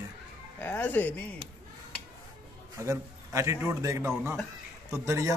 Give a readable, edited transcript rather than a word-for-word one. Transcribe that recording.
ऐसे नहीं। अगर एटीट्यूड देखना हो ना तो दरिया।